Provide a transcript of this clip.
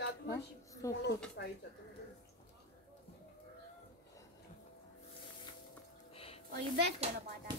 Ha? Stop, stop. O iubesc eu lopata.